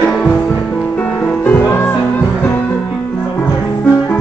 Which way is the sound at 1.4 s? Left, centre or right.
Left.